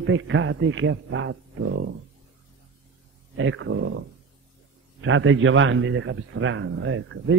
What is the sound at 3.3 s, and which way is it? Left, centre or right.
A man's voice, right.